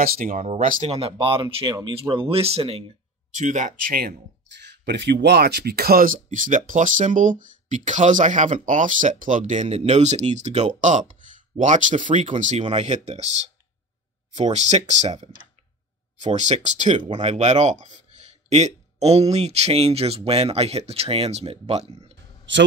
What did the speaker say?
Resting on. We're resting on that bottom channel. It means we're listening to that channel. But if you watch, because you see that plus symbol, because I have an offset plugged in, it knows it needs to go up. Watch the frequency when I hit this. 467, 462, when I let off. It only changes when I hit the transmit button. So